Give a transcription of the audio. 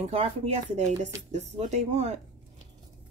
Card from yesterday. This is what they want.